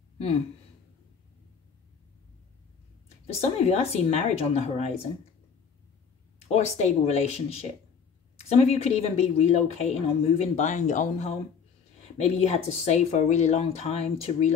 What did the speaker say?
For some of you, I see marriage on the horizon or a stable relationship. Some of you could even be relocating or moving, buying your own home. Maybe you had to save for a really long time to relocate.